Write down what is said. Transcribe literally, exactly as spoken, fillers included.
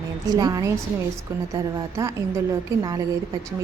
ఇలా ఆనియన్స్ని వేసుకున్న తర్వాత ఇందులోకి నాలుగైదు పచ్చిమిర్చి.